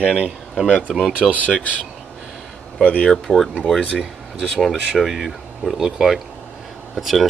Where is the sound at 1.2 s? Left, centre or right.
Centre.